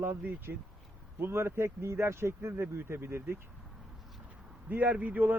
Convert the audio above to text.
Için bunları tek lider şeklinde de büyütebilirdik. Diğer videolar.